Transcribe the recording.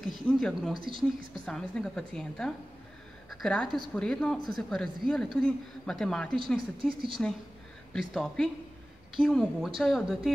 In diagnostičnih iz posameznega pacienta. Hkrati vzporedno so se pa razvijale tudi matematične in statistične pristopi, ki omogočajo, da te